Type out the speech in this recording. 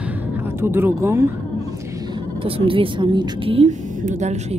A tu drugą. To są dwie samiczki do dalszej.